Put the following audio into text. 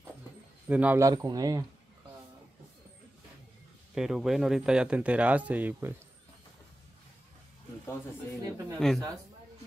De no hablar con ella. Pero bueno, ahorita ya te enteraste y pues. Entonces sí. Siempre me avisas.